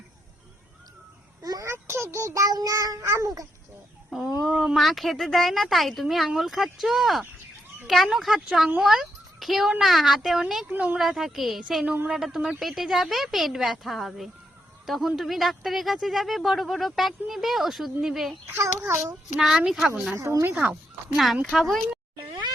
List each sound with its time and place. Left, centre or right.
1.4 s a sound: right
1.7 s a child's voice: right
4.4 s speech: centre
10.7 s speech: centre
10.9 s speech: centre
18.4 s a child's voice: right
19.4 s speech: centre
20.1 s a child's voice: right
20.5 s speech: centre
21.6 s speech: centre